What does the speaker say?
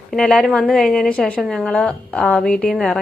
പിന്നെ എല്ലാവരും വന്നു കഴിഞ്ഞതിന് ശേഷം ഞങ്ങൾ വീട്ടിൽ നിന്ന്.